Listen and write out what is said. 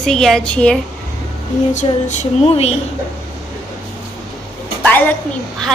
બેસી ગયા છીએ. અહીંયા ચાલુ છે મૂવી પાલકની.